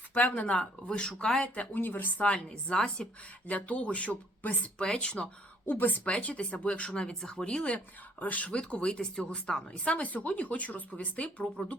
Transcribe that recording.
Впевнена, ви шукаєте універсальний засіб для того, щоб безпечно убезпечитися, або якщо навіть захворіли, швидко вийти з цього стану. І саме сьогодні хочу розповісти про продукт.